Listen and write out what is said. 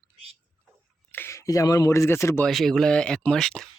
এই যে আমার মরিচ গাছের বয়স এগুলা 1 মাস।